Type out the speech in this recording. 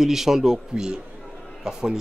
Solution dɔw k'u ye ka fɔ nin.